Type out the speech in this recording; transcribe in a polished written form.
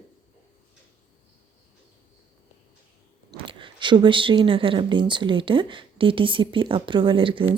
சுபஸ்ரீ நகர் அப்படின்னு சொல்லிட்டு DTCP approval இருக்குதுன்னு.